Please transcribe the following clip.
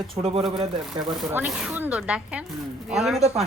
ছোট বড় করে ব্যবহার করা। অনেক সুন্দর দেখেন। অনলি মাত্র।